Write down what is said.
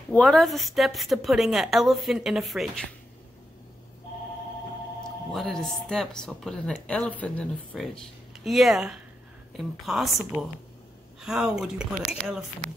What are the steps to putting an elephant in a fridge? What are the steps for putting an elephant in the fridge? Yeah. Impossible. How would you put an elephant?